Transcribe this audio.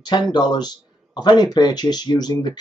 $10 off any purchase using the